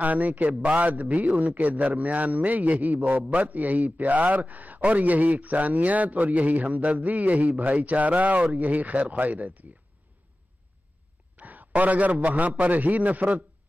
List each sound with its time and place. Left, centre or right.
0.0 s a man's voice: right
11.3 s a man's voice: right